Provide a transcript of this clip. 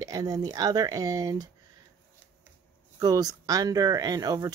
And then the other end goes under and over.